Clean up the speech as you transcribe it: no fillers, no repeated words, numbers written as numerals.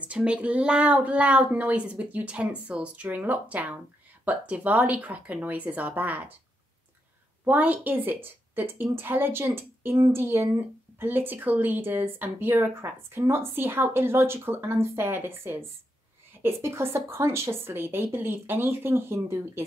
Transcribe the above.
To make loud, loud noises with utensils during lockdown, but Diwali cracker noises are bad. Why is it that intelligent Indian political leaders and bureaucrats cannot see how illogical and unfair this is? It's because subconsciously they believe anything Hindu is